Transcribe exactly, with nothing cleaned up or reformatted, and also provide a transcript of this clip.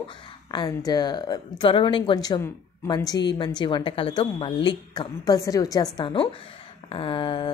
And త్వరలోనే కొంచెం మంచి మంచి వంటకాలతో మళ్ళీ కంపల్సరీ వచ్చేస్తాను.